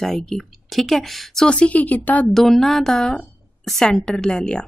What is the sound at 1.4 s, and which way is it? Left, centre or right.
Speech, left.